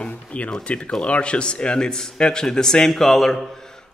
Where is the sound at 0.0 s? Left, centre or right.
Left.